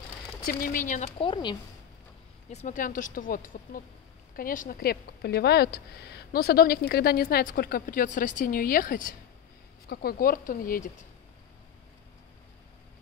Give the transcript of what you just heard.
Тем не менее, на корни, несмотря на то, что вот, ну, конечно, крепко поливают, но садовник никогда не знает, сколько придется растению ехать, в какой город он едет.